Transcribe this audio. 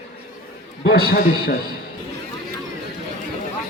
Barsha Biswas.